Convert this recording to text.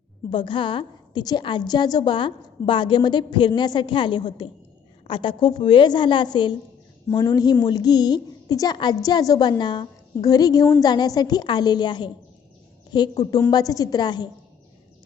बघा, तिचे आजी आजोबा बागेमध्ये फिरण्यासाठी आले होते. आता खूप वेळ झाला असेल, म्हणून ही मुलगी तिच्या आजी आजोबांना घरी घेऊन जाण्यासाठी आलेली आहे. हे कुटुंबाचे चित्र आहे.